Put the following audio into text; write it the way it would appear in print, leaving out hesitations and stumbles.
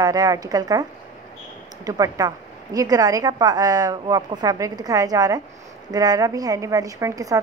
रहा है आर्टिकल का दुपट्टा। ये गरारे का वो आपको फैब्रिक दिखाया जा रहा है। गरारा भी हैंड एम्बेलिशमेंट के साथ।